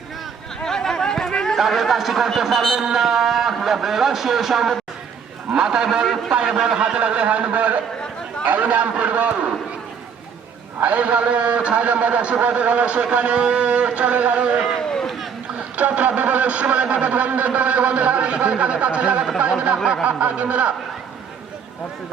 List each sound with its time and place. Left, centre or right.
0.6 s a sound: centre
1.5 s a man's voice: centre
7.0 s a man's voice: right
10.8 s a man's voice: right
14.8 s run: centre
15.8 s a man's voice: right